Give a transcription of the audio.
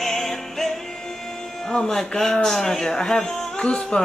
Oh my God, I have goosebumps.